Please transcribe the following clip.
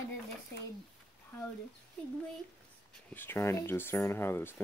How this thing works. He's trying to discern how this thing.